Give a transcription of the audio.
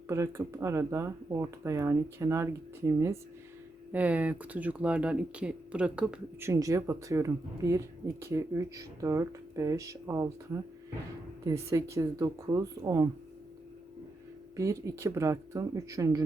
Bırakıp arada, ortada yani kenar gittiğimiz kutucuklardan 2 bırakıp üçüncüye batıyorum. 1, 2, 3, 4, 5, 6, 7, 8, 9, 10. 1, 2 bıraktım. Üçüncü.